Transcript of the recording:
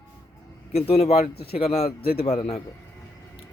কিন্তু উনি বাড়িতে ঠিকানা যেতে পারে না।